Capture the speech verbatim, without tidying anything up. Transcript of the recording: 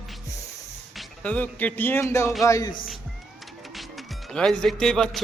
শুধু কেটিএম দেখো guys, guys দেখতেই পাচ্ছ।